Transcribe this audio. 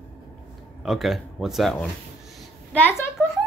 Okay, what's that one? That's Oklahoma.